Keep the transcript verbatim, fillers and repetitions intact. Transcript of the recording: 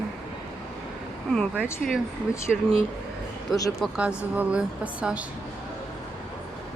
Ну, ми ввечері, вечірній, теж показували пасаж.